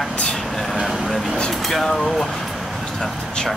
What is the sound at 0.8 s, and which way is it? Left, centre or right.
Speech, centre.